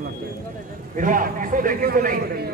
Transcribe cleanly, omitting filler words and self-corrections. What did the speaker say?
ବିରୁଆ, କିସ ଦେ, କିସ ନେଇ।